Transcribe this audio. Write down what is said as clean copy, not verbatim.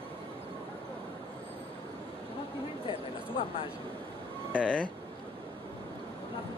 La macchina interna è la tua immagine. Eh?